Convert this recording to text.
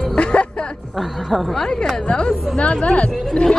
Monica, that was not bad.